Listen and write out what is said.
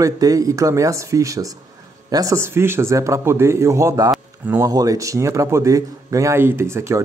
Coletei e clamei as fichas. Essas fichas é para poder eu rodar numa roletinha para poder ganhar itens. Aqui, ó,